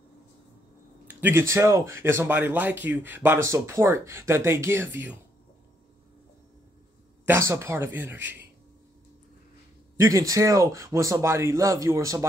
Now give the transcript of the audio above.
You can tell if somebody like you by the support that they give you. That's a part of energy. You can tell when somebody love you or somebody